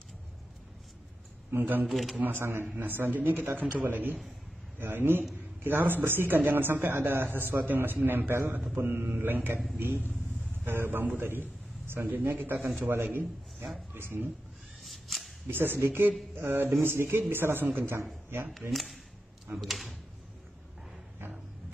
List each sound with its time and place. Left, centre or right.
1.6 s speech: right
1.9 s speech: centre
2.1 s a man's voice: right
14.9 s a sound: centre
15.4 s a man's voice: right
18.7 s speech: centre